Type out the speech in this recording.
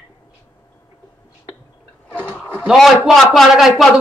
No, è qua, qua, raga, è qua dove.